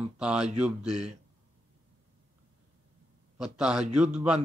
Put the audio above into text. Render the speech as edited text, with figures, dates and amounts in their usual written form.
تعجب دی. په تهجد باندې.